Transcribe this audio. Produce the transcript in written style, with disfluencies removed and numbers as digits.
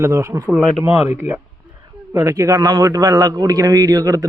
ജലദോഷം ഫുള്ളായിട്ട് മാറിയിട്ടില്ല. ഇടയ്ക്ക് കണ്ണാൻ പോയിട്ട് വെള്ളമൊക്കെ കുടിക്കുന്ന വീഡിയോ ഒക്കെ എടുത്തിട്ടുണ്ട്.